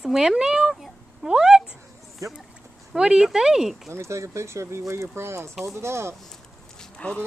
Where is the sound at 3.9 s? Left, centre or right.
Right.